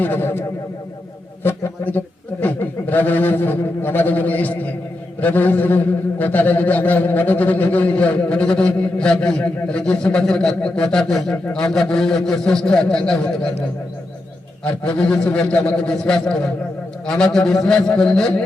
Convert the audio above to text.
দেবো। আমাদের জন্য সত্যি প্রভু যিশু আমাদের জন্য এসছে। প্রভু যিশুর কথাটা যদি আমরা মনে যদি লেগে যায়, মনে যদি রাখি, তাহলে যিশু মাসির কথাতেই আমরা বললে যে সুস্থ আর চাঙ্গা হতে পারবো। আর প্রভু যিশু বলছে, আমাকে বিশ্বাস করো, আমাকে বিশ্বাস করলে।